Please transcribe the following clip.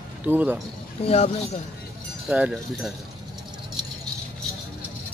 तू बता। नहीं, आपने कहा। ठहर जा, भी ठहर जा।